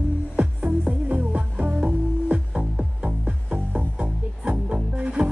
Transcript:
心死了或許，亦曾共對。